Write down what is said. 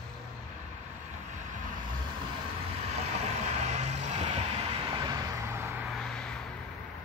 (no speech)